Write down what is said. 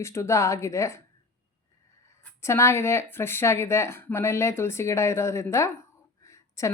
ಇಷ್ಟುದ್ದ ಆಗಿದೆ, ಚೆನ್ನಾಗಿದೆ, ಫ್ರೆಶ್ ಆಗಿದೆ. ಮನೆಯಲ್ಲೇ ತುಳಸಿ ಗಿಡ ಇರೋದ್ರಿಂದ.